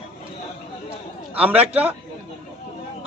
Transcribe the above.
আমরা একটা।